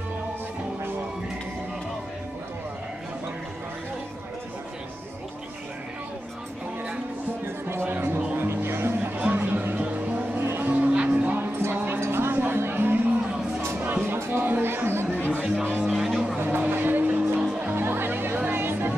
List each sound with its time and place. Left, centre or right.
7.6 s music: right
9.2 s music: right
11.3 s music: right
12.0 s a sound: right
13.7 s music: right
15.1 s chatter: right
15.8 s music: centre
16.5 s music: right
17.4 s music: centre
17.7 s music: right